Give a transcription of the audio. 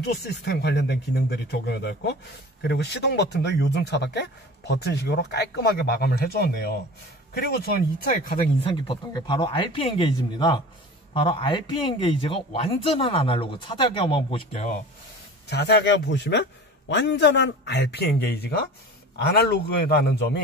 보조 시스템 관련된 기능들이 적용이 되어 있고, 그리고 시동 버튼도 요즘 차답게 버튼식으로 깔끔하게 마감을 해주었네요. 그리고 저는 이 차에 가장 인상 깊었던 게 바로 RPM 게이지입니다. 바로 RPM 게이지가 완전한 아날로그. 자세하게 한번 보실게요. 자세하게 한번 보시면 완전한 RPM 게이지가 아날로그라는 점이.